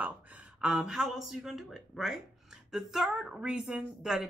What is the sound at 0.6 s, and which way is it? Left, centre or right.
Speech, centre.